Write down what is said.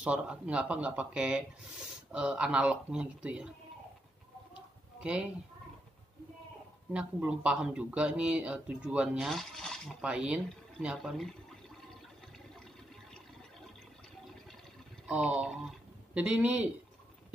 Nggak pakai analognya gitu ya. Oke, ini aku belum paham juga ini tujuannya ngapain. Ini apa nih? Oh, jadi ini.